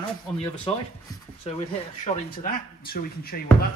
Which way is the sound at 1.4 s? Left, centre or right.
Centre.